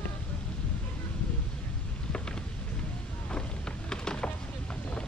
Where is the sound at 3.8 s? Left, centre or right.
Left.